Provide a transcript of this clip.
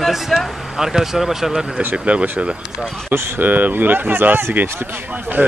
Arkadaşlara başarılar dilerim. Teşekkürler, başarılar. Sağ olun. Bugün rakibimiz Asi Gençlik.